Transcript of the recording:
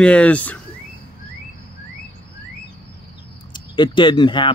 Is, it didn't happen.